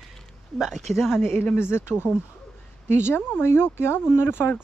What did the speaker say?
Belki de hani elimizde tohum diyeceğim ama yok ya, bunları farklı.